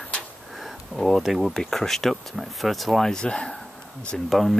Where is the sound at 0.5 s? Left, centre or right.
Centre.